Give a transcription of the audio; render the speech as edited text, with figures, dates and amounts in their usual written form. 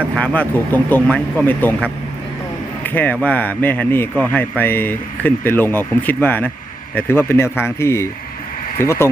ถามว่าถูกตรงๆไหมก็ไม่ตรงครับ ไม่ตรง แค่ว่าแม่ฮันนี่ก็ให้ไปขึ้นเป็นลงเอาผมคิดว่านะ แต่ถือว่าเป็นแนวทางที่ ถือว่าตรง